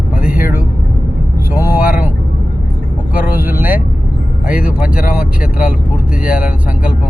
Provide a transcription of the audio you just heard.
17 సోమవారం ఒక్క రోజుల్నే 5 పంచరామ క్షేత్రాలు పూర్తి చేయాలని సంకల్పం.